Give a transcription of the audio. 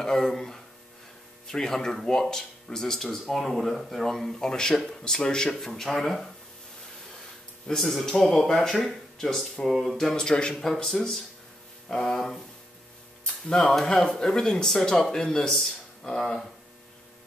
Ohm 300 watt resistors on order. They're on a ship, a slow ship from China. This is a 12 volt battery, just for demonstration purposes. Now I have everything set up in this.